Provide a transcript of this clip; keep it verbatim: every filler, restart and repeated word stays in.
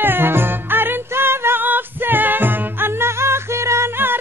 Arrintaada oofse, anna aakhiran.